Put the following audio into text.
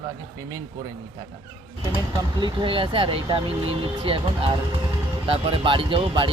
আগে পেমেন্ট করে নিই টাকা। পেমেন্ট কমপ্লিট হয়ে গেছে, আর এইটা আমি নিয়ে নিচ্ছি এখন। আর তারপরে বাড়ি যাবো, বাড়ি।